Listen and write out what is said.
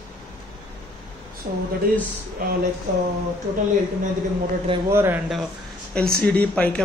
So that is totally L293 motor driver and LCD pi.